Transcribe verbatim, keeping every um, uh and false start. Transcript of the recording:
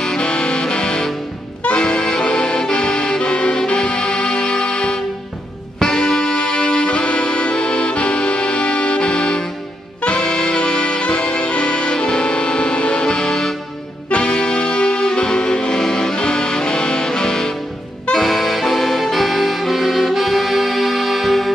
(no speech)